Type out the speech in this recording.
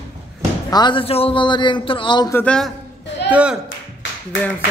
Hozircha o'g'il bolalar yengib tur 6da 4. Judayam.